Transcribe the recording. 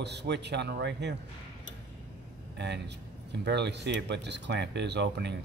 Switch on the right here, and you can barely see it, but this clamp is opening and